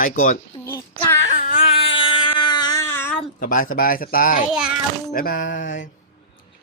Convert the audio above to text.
ก่อน สบายสบายสไตล์ บ๊ายบาย.